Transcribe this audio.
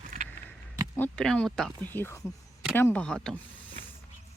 От прям отак, їх прям багато.